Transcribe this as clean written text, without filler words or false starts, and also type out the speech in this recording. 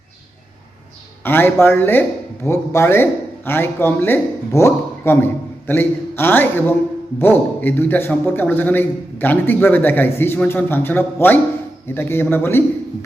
আয় বাড়লে ভোগ বাড়ে, আয় কমলে ভোগ কমে। তাহলে এই আয় এবং ভোগ এই দুইটার সম্পর্কে আমরা যখন এই গাণিতিকভাবে দেখাই, সি সমান সমান function of Y, এটাকেই আমরা বলি।